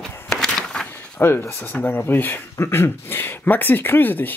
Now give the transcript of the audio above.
Alter, das ist ein langer Brief. Max, ich grüße dich.